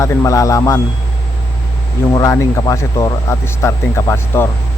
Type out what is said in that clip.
Natin malalaman yung running capacitor at starting capacitor.